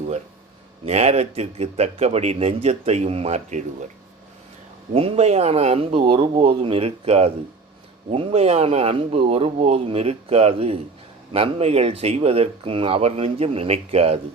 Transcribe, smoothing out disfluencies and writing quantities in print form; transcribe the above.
நேரத்திற்கு தக்கபடி நெஞ்சத்தையும் மாற்றிடுவர். உண்மையான அன்பு ஒருபோதும் இருக்காது. உண்மையான அன்பு ஒருபோதும் இருக்காது. நன்மைகள் செய்வதற்கும் அவர் நெஞ்சம் நினைக்காது.